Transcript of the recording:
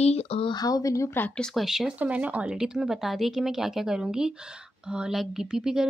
How will you practice questions, तो मैंने already तुम्हें बता दिया कि मैं क्या क्या करूँगी, लाइक DPP।